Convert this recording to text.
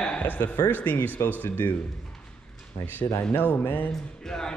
That's the first thing you're supposed to do. Like, shit, I know, man. Yeah, I